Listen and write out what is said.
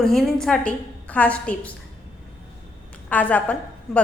गृहिणींसाठी खास टिप्स आज आपण.